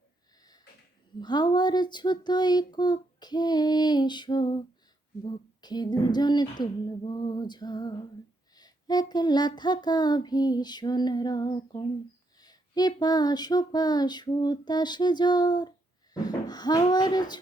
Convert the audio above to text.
হাওয়ার ছুতোয় কক্ষে এসো, বক্ষে দুজন তুলব ঝড়। একলা থাকা ভীষণ রকম, এপাশ ওপাশ হুতাশ জ্বর। হাওয়ার।